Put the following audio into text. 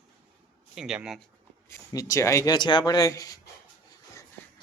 કેમ ગયા મોમ? નીચે આવી ગયા છે આપણે.